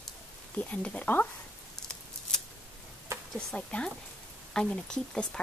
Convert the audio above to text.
The end of it off, just like that. I'm going to keep this part.